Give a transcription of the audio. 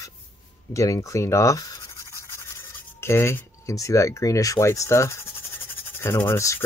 Getting cleaned off. Okay, you can see that greenish white stuff. Kind of want to